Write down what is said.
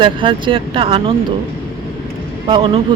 দেখার যে একটা আনন্দ বা অনুভূতি।